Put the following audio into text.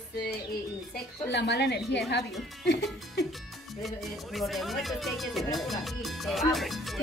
Insectos. La mala energía de Javio. Los remuertos que hay que sembrar por aquí, debajo.